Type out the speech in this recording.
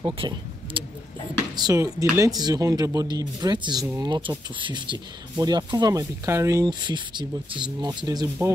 Okay, so the length is 100, but the breadth is not up to 50. But the approver might be carrying 50, but it is not. There's a ball.